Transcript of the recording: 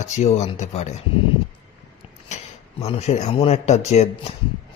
বাঁচিয়েও আনতে পারে। মানুষের এমন একটা জেদ।